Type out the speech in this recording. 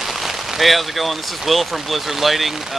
Hey, how's it going? This is Will from Blizzard Lighting.